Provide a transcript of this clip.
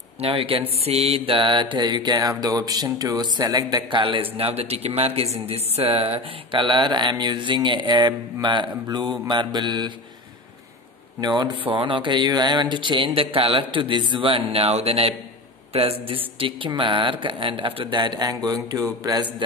Now you can see that you can have the option to select the colors. Now the tick mark is in this color. I am using a blue marble Nord phone. Okay, I want to change the color to this one now. Then I press this tick mark, and after that I am going to press